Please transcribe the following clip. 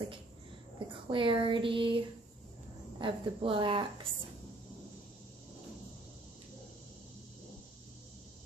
The clarity of the blacks.